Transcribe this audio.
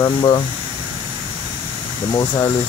Remember, the Most Highly.